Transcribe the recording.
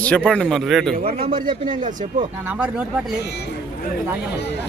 చెప్పండి మరి రేటు. ఎవరి నంబర్ చెప్పినాం కదా, చెప్పు. నా నంబర్ నోటి పాట లేదు.